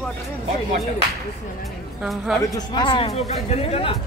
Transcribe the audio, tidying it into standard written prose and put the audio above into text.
Hot water. अभी दुश्मन slip होकर गिरेगा ना।